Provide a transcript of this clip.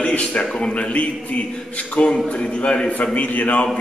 Con liti, scontri di varie famiglie nobili.